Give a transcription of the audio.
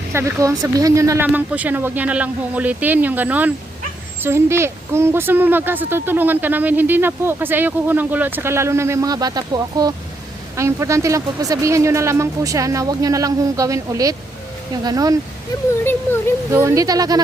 Sabi ko, sabihan nyo na lamang po siya na huwag niya na lang hong ulitin, yung ganon. So hindi, kung gusto mo magkaso, tutulungan ka namin. Hindi na po, kasi ayoko ho ng gulo at saka lalo na may mga bata po ako. Ang importante lang po, sabihan nyo na lamang po siya na huwag nyo na lang hong gawin ulit. Yung ganon. So hindi talaga.